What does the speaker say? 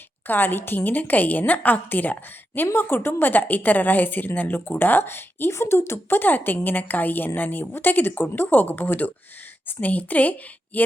ಖಾಲಿ ತೆಂಗಿನಕಾಯಿಯನ್ನು ಹಾಕ್ತೀರಾ. ನಿಮ್ಮ ಕುಟುಂಬದ ಇತರರ ಹೆಸರಿನಲ್ಲೂ ಕೂಡ ಈ ಒಂದು ತುಪ್ಪದ ತೆಂಗಿನಕಾಯಿಯನ್ನು ನೀವು ತೆಗೆದುಕೊಂಡು ಹೋಗಬಹುದು. ಸ್ನೇಹಿತರೆ.